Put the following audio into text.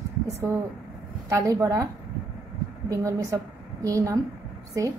इसको ताले बड़ा, बंगाल में सब यही नाम से।